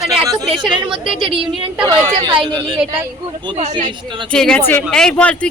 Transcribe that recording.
মানে এত প্রেশারের মধ্যে যে রিইউনিয়নটা হয়েছে ফাইনালি, এটা খুব ঠিক আছে, এই বল তুই।